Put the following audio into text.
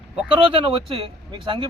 ఒక్కరోజైనా వచ్చి మీకు సంఘీ.